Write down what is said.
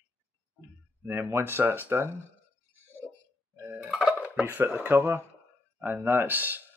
And then once that's done, refit the cover, and that's